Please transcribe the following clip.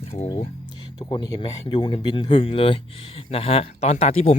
โอ้โหทุกคนเห็นไหมยุงเนี่ยบินหึงเลย นะฮะตอนตัดที่ผม